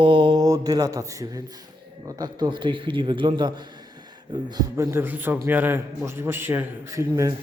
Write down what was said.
Dylatację, więc no tak to w tej chwili wygląda. Będę wrzucał w miarę możliwości filmy.